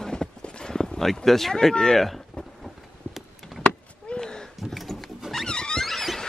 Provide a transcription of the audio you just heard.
Like this right here.